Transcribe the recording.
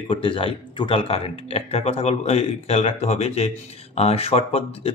করতে যাই total current, একটা কথা খেয়াল রাখতে হবে যে শর্ট পথ।